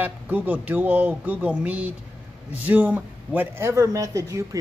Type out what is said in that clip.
Google Duo, Google Meet, Zoom, whatever method you prefer.